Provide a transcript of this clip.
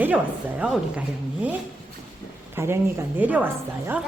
내려왔어요. 우리 가령이. 가령이가 내려왔어요.